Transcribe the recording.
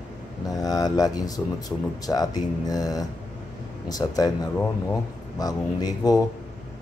Na laging sunod-sunod sa ating kung sa time na ron, no? Bagong ligo.